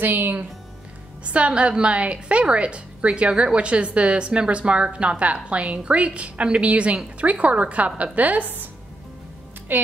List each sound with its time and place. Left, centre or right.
0.0 s speech: right
1.2 s a woman's voice: right
9.7 s speech: right